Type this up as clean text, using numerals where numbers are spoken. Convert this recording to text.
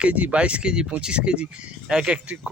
KG, 22 KG, 25 KG এক একটি।